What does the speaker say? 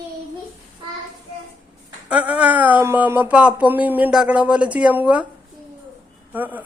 ആ ആ അമ്മ പാപ്പം മീമി ഉണ്ടാക്കണ പോലെ ചെയ്യാൻ പോവാ. ആ.